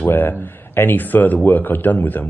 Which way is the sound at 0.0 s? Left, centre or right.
Left.